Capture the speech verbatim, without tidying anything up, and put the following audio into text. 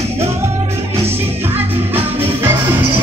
너를 의식하지 않을래.